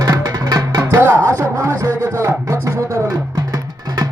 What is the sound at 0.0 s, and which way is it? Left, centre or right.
Music, right.